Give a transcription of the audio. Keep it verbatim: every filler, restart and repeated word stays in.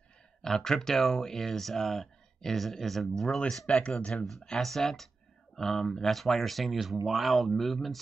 Uh, crypto is, uh, is, is a really speculative asset. Um, that's why you're seeing these wild movements.